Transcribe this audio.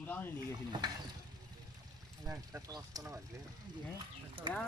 নিয়ে গেছিলাম।